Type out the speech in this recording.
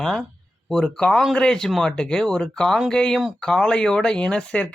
ஒரு காங்கிரேஜ் மாட்டுக்கு ஒரு காங்கேயம் காளையோட இன சேர்க்கை.